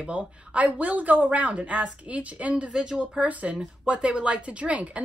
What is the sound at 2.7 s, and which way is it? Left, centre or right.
Speech, right.